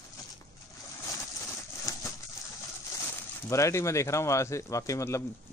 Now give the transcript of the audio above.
Variety मैं देख रहा हूँ वहाँ से वाकई मतलब।